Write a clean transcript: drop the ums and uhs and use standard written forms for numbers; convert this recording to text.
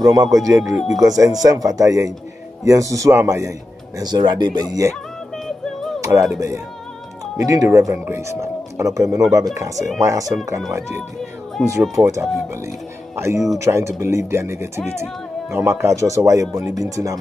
Ɔmo akɔgye aduro because ɛnsɛ mfata yɛn susu ama yɛn, nanso Awurade bɛyɛ, Awurade bɛyɛ. Medin de Reverend Graceman. Anɔpɛ me ne wo ba bɛka sɛ, hwan asɛm ka no agye adi? Whose report have you believed? Are you trying to believe their negativity? Na ɔma ka kyerɛ sɛ woayɛ bɔne bi nti na.